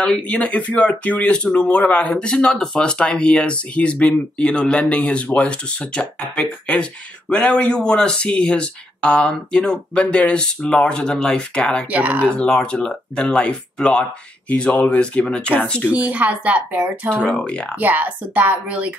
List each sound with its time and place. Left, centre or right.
0.0 s speech: centre
11.9 s a woman's voice: centre
12.4 s speech: centre
15.9 s a woman's voice: centre
17.1 s speech: centre
17.7 s a woman's voice: right